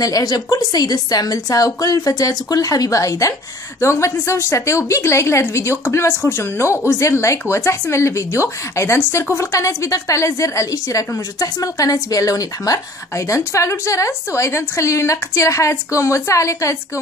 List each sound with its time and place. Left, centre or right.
0.0 s a woman's voice: left